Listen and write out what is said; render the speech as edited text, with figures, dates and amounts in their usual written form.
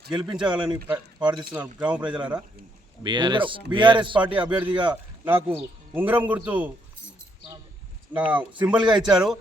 గెలిపించాలని ప్రార్థిస్తున్నాను. గ్రామ ప్రజలారా, బీఆర్ఎస్ పార్టీ అభ్యర్థిగా నాకు ఉంగరం గుర్తు నా సింబల్గా ఇచ్చారు.